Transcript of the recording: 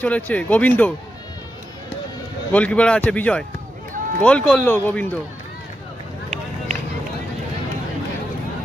চলেছে গোবিন্দ, গোলকিপার আছে বিজয়, গোল করলো গোবিন্দ।